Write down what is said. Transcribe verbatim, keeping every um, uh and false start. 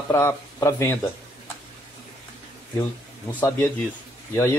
para venda. Eu não sabia disso. E aí